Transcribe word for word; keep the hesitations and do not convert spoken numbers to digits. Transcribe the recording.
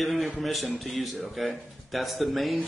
Giving me permission to use it, okay? That's the main